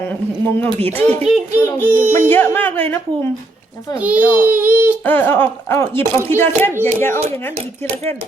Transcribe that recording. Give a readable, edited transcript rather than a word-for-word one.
Många vit มันเยอะมากเลยนะภูมิ Jag får nog dra. เออเอาออกเอาหยิบออกทีละเส้นอย่าเอาอย่างนั้นหยิบทีละเส้น